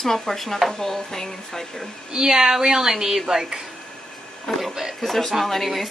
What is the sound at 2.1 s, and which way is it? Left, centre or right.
A woman's voice, centre.